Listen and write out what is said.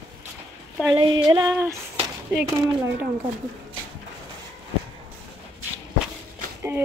पहले ये एक मिनट में लाइट ऑन कर दूँ।